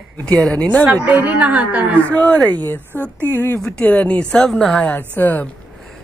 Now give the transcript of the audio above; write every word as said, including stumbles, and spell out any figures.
बिटिया रानी ना सब डेली नहाता है। सो रही है, सोती हुई बिटिया रानी, सब नहाया सब।